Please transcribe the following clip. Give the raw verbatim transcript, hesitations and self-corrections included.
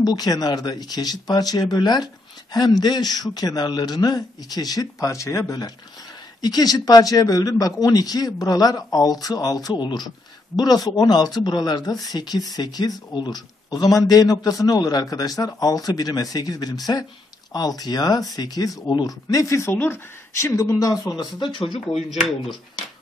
Bu kenarda iki eşit parçaya böler hem de şu kenarlarını iki eşit parçaya böler. İki eşit parçaya böldün. Bak on iki, buralar altı altı olur. Burası on altı, buralarda sekiz sekiz olur. O zaman D noktası ne olur arkadaşlar? altı birime sekiz birimse altıya sekiz olur. Nefis olur. Şimdi bundan sonrası da çocuk oyuncağı olur.